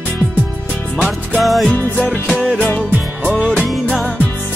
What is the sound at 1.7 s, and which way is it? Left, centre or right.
Music, left.